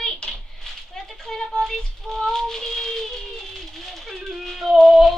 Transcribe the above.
Wait, we have to clean up all these flombies.